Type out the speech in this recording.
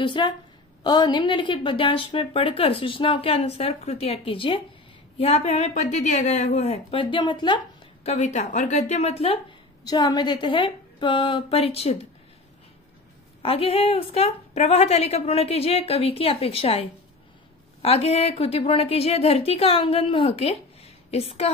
दूसरा, निम्नलिखित पद्यांश में पढ़कर सूचनाओं के अनुसार कृतियां कीजिए। यहाँ पे हमें पद्य दिया गया हुआ है। पद्य मतलब कविता और गद्य मतलब जो हमें देते हैं परिच्छेद। आगे है उसका प्रवाह तालिका पूर्ण कीजिए, कवि की अपेक्षाएं। आगे है कृति पूर्ण कीजिए, धरती का आंगन महके, इसका।